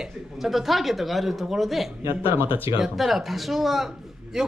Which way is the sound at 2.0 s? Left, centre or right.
Right.